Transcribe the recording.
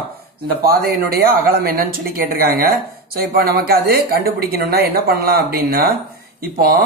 இந்த பாதையினுடைய அகலம் என்னன்னு சொல்லி கேட்டிருக்காங்க. ஸோ இப்போ நமக்கு அது கண்டுபிடிக்கணும்னா என்ன பண்ணலாம் அப்படின்னா, இப்போ